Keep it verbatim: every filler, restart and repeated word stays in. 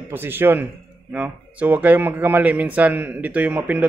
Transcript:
Position, no? So huwag kayong magkakamali, minsan dito yung mapindot.